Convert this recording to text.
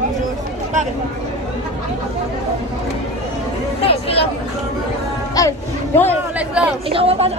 Hey, let's go.